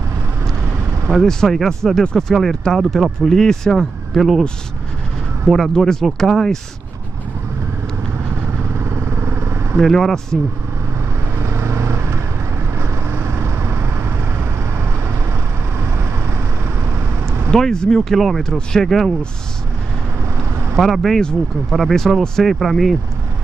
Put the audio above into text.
Mas é isso aí, graças a Deus que eu fui alertado pela polícia, pelos moradores locais. Melhor assim. 2.000 quilômetros, chegamos. Parabéns, Vulcan, parabéns pra você e pra mim.